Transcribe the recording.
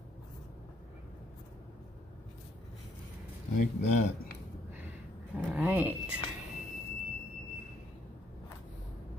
Like that. All right.